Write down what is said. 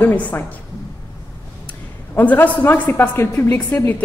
2005. On dira souvent que c'est parce que le public cible était